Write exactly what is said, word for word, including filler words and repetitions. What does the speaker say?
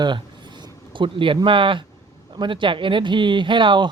อ ขุดเหรียญมา มันจะแจก เอ็น เอฟ ที ให้เรา